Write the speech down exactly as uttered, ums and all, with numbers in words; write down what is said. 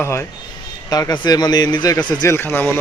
হয়, তার কাছে মানে নিজের কাছে জেলখানা মনে।